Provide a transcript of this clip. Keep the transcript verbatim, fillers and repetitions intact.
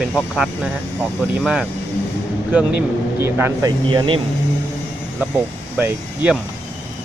เป็นเพราะคลัตช์นะฮะ ออกตัวดีมาก เครื่องนิ่มเกียร์การใส่เกียร์นิ่ม ระบบเบรกเยี่ยม